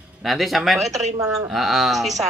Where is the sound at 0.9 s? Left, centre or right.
Right.